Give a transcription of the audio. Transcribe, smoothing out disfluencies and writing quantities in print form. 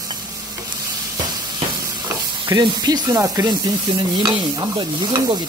Green peas나 green beans는 이미 한번 익은 거기.